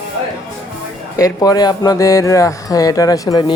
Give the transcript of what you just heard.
এরপরে আপনাদের এটার আসলে।